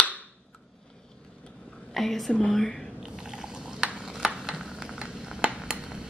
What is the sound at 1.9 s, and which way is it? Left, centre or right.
Speech, centre.